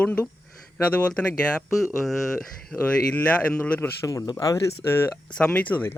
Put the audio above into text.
കൊണ്ടും പിന്നെ അതുപോലെ തന്നെ ഗ്യാപ്പ് ഇല്ല എന്നുള്ളൊരു പ്രശ്നം കൊണ്ടും അവർ സമ്മതിച്ചു തന്നില്ല.